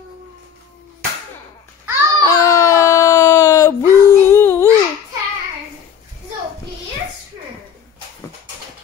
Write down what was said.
Oh, boo. My turn. Sophia's turn.